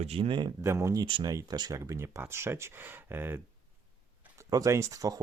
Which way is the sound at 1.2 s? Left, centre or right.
Right.